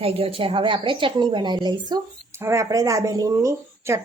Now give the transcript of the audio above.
થઈ ગયો છે. હવે આપણે ચટણી બનાવી લઈશું. હવે આપણે દાબેલીની ચટણી.